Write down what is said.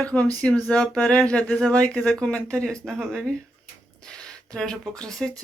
Дякую вам всім за перегляди, за лайки, за коментарі. Ось на голові. Треба вже покраситися.